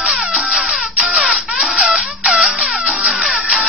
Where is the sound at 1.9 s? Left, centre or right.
Centre.